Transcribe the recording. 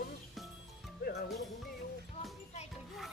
เฮ้ยหาหุ่นหุ่นนี่อยู่ ของที่ใส่ก็อยู่